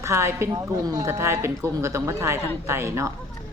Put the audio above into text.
ถ่ายเป็นกลุ่ม ถ้าถ่ายเป็นกลุ่มก็ต้องมาถ่ายทางใต้เนาะ